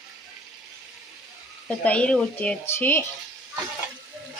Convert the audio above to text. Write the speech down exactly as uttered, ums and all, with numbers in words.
இப்போ தயிர் ஊற்றியாச்சு.